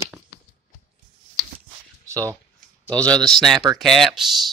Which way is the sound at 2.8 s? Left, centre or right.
Centre.